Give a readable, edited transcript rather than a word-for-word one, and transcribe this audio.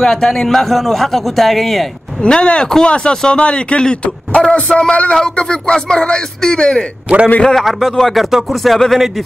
Ogaataan in Macron uu xaqa ku taagan yahay. Nabe kuwaasaa Soomaaliya ka liito. Aroo Soomaalida ha u gafin, kuwaas mar hore isdhiibeene. War amiirada Carbeed waa garto kursi abadanay.